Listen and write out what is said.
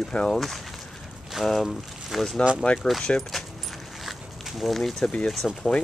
Pounds. Was not microchipped. Will need to be at some point.